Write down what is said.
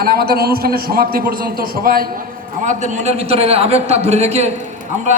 আমাদের অনুষ্ঠানের সমাপ্তি পর্যন্ত সবাই আমাদের মনের ভিতরে আবেগটা ধরে রেখে আমরা।